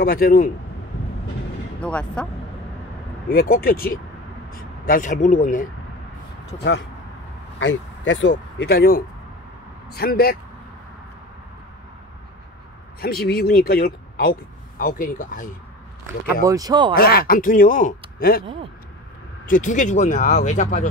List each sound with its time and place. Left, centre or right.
0.0 s speech: left
1.8 s speech: centre
3.3 s speech: left
7.5 s speech: left
13.0 s speech: left
16.3 s speech: centre
16.9 s speech: left
19.4 s speech: left